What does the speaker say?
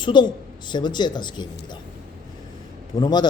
수동 세 번째 다섯 게임입니다. 번호마다.